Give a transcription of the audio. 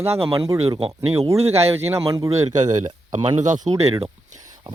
தான் அங்கே மண்புழு இருக்கும். நீங்கள் உழுது காய வச்சிங்கன்னா மண்புழு இருக்காது, அதில் மண்ணு தான் சூடு ஏறிடும்.